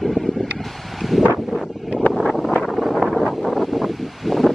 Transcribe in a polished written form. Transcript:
(no speech)